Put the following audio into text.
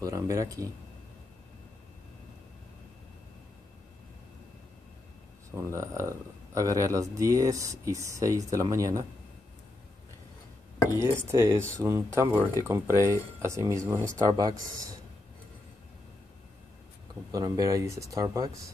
Podrán ver aquí. Agarré a las 10:06 de la mañana. Y este es un tumbler que compré así mismo en Starbucks. Como podrán ver, ahí dice Starbucks.